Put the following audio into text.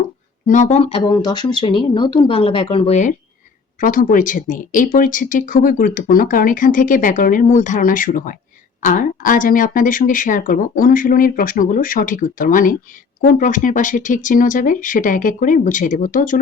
নবম এবং দশম শ্রেণীর নতুন বাংলা ব্যাকরণ বইয়ের প্রথম পরিচ্ছেদ নিয়ে। এই পরিচ্ছেদটি খুবই গুরুত্বপূর্ণ, কারণ এখান থেকে ব্যাকরণের মূল ধারণা শুরু হয়। আর আজ আমি আপনাদের সঙ্গে শেয়ার করব অনুশীলনীর প্রশ্নগুলোর সঠিক উত্তর, মানে কোন প্রশ্নের পাশে ঠিক চিহ্ন যাবে সেটা এক এক করে বুঝিয়ে দেবো। তো চলুন।